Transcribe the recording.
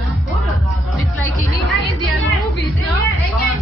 It's like in Indian movies, no?